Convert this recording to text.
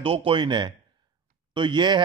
दो कॉइन है। तो ये है।